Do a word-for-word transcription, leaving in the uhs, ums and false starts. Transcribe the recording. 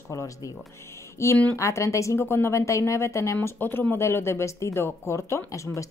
Colores, digo. Y a treinta y cinco con noventa y nueve tenemos otro modelo de vestido corto, es un vestido.